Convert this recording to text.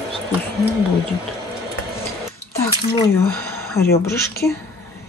Вкусно будет. Так, мою ребрышки.